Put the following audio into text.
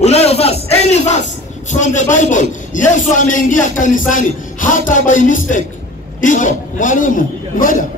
Unayo verse, any verse from the Bible, Yesu ameingia kanisani hata by mistake? Iko? Mwalimu, Ngoja.